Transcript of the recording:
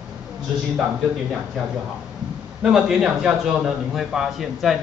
执行档，你就点两下就好。那么点两下之后呢，你会发现在。